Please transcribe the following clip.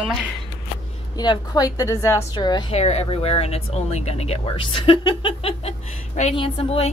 You'd have quite the disaster of hair everywhere, and it's only gonna get worse. Right, handsome boy?